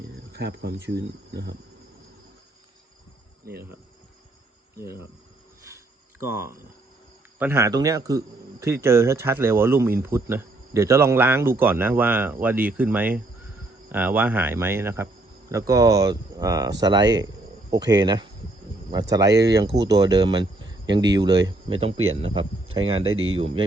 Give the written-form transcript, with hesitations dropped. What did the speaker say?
คราบความชื้นนะครับ นี่นะครับ นี่นะครับ ก็ปัญหาตรงเนี้ยคือที่เจอชัดๆเลย volume input นะ เดี๋ยวจะลองล้างดูก่อนนะว่าดีขึ้นไหมว่าหายไหมนะครับ แล้วก็สไลด์โอเคนะ สไลด์ยังคู่ตัวเดิมมันยังดีอยู่เลย ไม่ต้องเปลี่ยนนะครับ ใช้งานได้ดีอยู่ไม่